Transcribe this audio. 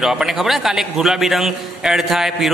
આપણને ખબર છે કાલે એક ગુલાબી રંગ એડ થાય, પીળો.